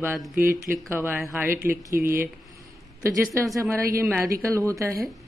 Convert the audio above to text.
बाद वेट लिखा हुआ है, हाइट लिखी हुई है। तो जिस तरह से हमारा ये मेडिकल होता है।